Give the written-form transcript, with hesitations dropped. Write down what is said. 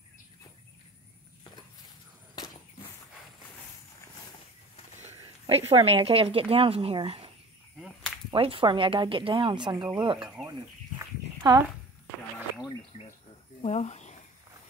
Wait for me, I gotta get down from here. Hmm? Wait for me, I gotta get down so I can go look. Huh? Got a lot of hornet's nest up here. Well,